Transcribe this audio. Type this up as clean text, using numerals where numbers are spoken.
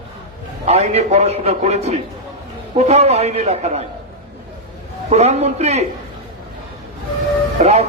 আইনে পড়াশোনা করেছি, কোথাও আইনে লেখা নাই। প্রধানমন্ত্রী।